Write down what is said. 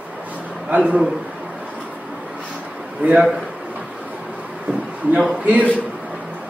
Andrew Riek Nyok Kiir.